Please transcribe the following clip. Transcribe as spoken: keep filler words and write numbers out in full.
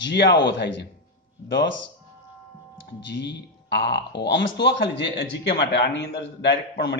જીઆઓ થાય છે. દસ જી આ ઓ. અમસ્તુ ખાલી જે જીકે માટે, આની અંદર ડાયરેક્ટ પણ મળી.